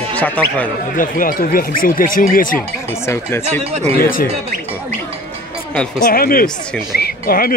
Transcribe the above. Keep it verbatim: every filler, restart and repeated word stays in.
شحال عطاو في هذا؟ هذا أخويا عطاو فيها خمسة وثلاثين ومئتين. خمسة وثلاثين ومئتين. ألف وسبعمية وستين درهم. حميد.